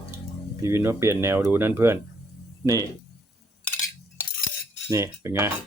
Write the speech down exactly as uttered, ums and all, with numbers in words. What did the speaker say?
พี่วินว่าเปลี่ยนแนวดูนั่นเพื่อน นี่ นี่เป็นไง